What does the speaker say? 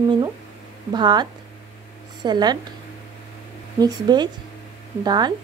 Menu: ভাত, salad, mix veg, ডাল।